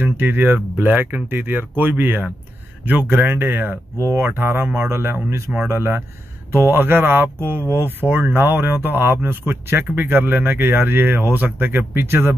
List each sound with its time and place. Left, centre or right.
0.0 s a man's voice: right